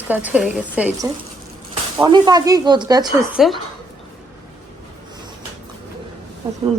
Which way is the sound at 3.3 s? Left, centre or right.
Centre.